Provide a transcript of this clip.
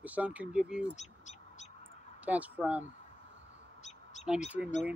The sun can give you tents from 93 million.